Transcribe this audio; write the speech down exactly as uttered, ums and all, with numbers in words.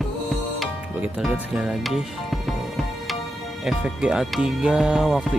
Coba kita lihat sekali lagi. Efek G A tiga waktu.